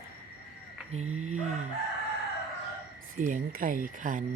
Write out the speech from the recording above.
นี่ เสียงไก่ขัน